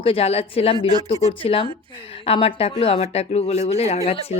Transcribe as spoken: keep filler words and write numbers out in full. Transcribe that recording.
ওকে জ্বালাচ্ছিলাম, বিরক্ত করছিলাম, আমার টাকলু আমার টাকলু বলে বলে রাগাচ্ছিলাম।